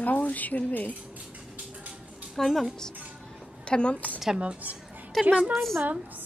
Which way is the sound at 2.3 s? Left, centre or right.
Centre.